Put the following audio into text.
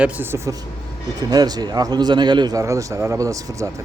Hepsi sıfır. Bütün her şey. Aklınıza ne geliyorsa arkadaşlar, arabada sıfır zaten.